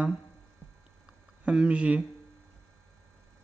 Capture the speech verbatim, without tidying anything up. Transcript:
M G.